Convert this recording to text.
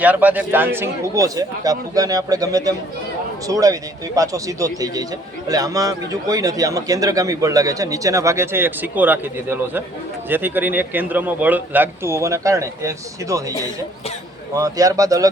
ત્યારબાદ એક ડાન્સિંગ ફુગો છે કે આ ફુગાને આપણે ગમે તેમ સુવડાવી દઈએ તો એ પાછો સીધો જ થઈ જાય છે. એટલે આમાં બીજું કોઈ નથી, આમાં કેન્દ્રગામી બળ લાગે છે. નીચેના ભાગે છે એક સિક્કો રાખી દીધેલો છે, જેથી કરીને એક કેન્દ્રમાં બળ લાગતું હોવાના કારણે એ સીધો થઈ જાય છે. ત્યારબાદ અલગ.